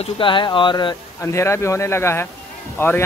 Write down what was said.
चुका है और अंधेरा भी होने लगा है। और।